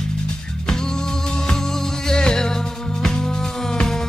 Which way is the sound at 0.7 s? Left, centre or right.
Centre.